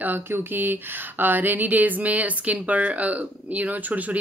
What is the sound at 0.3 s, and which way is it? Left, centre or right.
A woman's voice, right.